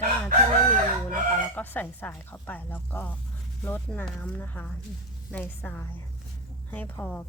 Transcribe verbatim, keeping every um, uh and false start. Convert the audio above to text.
ก้าที่ไม่มีรูนะคะ แล้วก็ใส่ทรายเข้าไปแล้วก็ รดน้ำนะคะ ในทราย ให้พอ